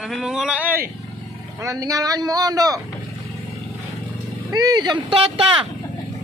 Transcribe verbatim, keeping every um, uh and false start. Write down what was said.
Mongola eh. Malah ninggalan mo ondo. Ih, jam tota.